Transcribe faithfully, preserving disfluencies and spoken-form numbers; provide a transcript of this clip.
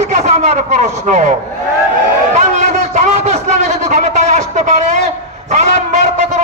কাছে আমার প্রশ্ন, বাংলাদেশ জামায়াতে ইসলামী যদি ক্ষমতায় আসতে পারে, সালাম বরকতের।